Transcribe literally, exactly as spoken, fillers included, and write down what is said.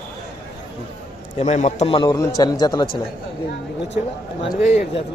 ఏమై మొత్తం మన ఊరు నుంచి ఎన్ని జతలు వచ్చినాయి? మనవే ఏడు జతలు.